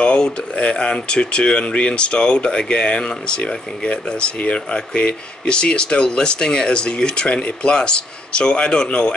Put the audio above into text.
Antutu and reinstalled it again. Let me see if I can get this here. Okay, you see it's still listing it as the U20 Plus, so I don't know.